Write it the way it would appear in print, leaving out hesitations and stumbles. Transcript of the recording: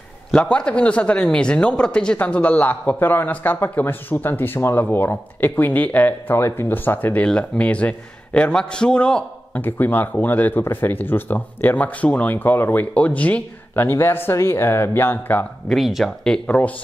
La quarta più indossata del mese, non protegge tanto dall'acqua, però è una scarpa che ho messo su tantissimo al lavoro e quindi è tra le più indossate del mese. Air Max 1, anche qui Marco, una delle tue preferite, giusto? Air Max 1 in colorway OG, l'anniversary, bianca, grigia e rossa.